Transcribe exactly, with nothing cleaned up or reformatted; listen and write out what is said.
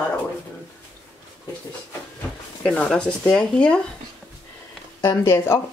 Da unten. Richtig. Genau, das ist der hier. Ähm, der ist auch